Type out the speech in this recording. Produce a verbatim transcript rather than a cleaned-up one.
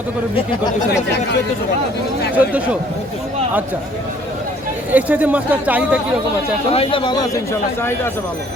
কত করে বিক্রি করতেছেন? চোদ্দশো। আচ্ছা, এর সাথে মাছটার চাহিদা কিরকম আছে এখন? চাহিদা ভালো আছে ইনশাল্লাহ, চাহিদা আছে ভালো।